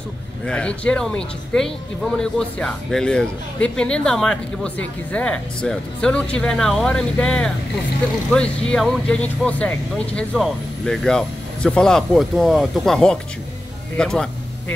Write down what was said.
É. A gente geralmente tem e vamos negociar. Beleza. Dependendo da marca que você quiser, certo. Se eu não tiver na hora, me der uns 2 dias, um dia a gente consegue. Então a gente resolve. Legal. Se eu falar, pô, tô com a Rocket.